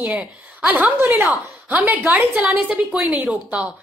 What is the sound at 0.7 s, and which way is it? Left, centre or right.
A woman's voice, right.